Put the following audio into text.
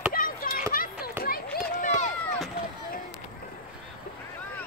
Go, Zai, hustle, play defense.